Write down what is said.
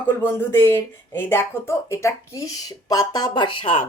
সকল বন্ধুদের, এই দেখো তো এটা কি পাতা বা শাক।